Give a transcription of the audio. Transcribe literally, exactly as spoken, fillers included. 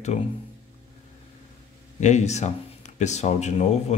E é isso, ó. Pessoal de novo.